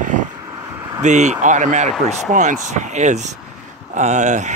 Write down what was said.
The automatic response is